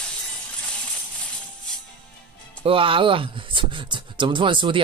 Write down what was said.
哇哇！怎么突然输掉？